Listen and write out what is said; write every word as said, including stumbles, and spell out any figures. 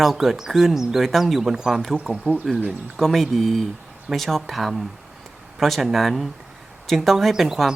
เราเกิดขึ้นโดยตั้งอยู่บนความทุกข์ของผู้อื่นก็ไม่ดี ไม่ชอบธรรม เพราะฉะนั้น จึงต้องให้เป็นความ